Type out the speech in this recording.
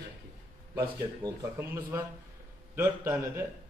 Basketbol takımımız var. 4 tane de